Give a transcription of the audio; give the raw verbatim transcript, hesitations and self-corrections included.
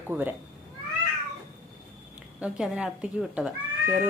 ഇവരെ നോക്കി അതിനകത്തേക്ക് വിട്ടതാണ് കയറി.